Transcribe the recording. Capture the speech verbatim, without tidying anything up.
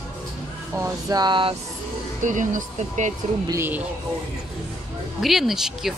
За сто девяносто пять рублей. Греночки.